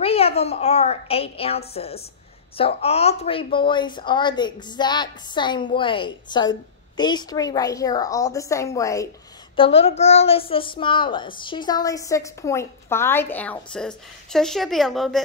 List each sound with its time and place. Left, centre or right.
0.0 s a woman's voice: left; by 15.2 s centre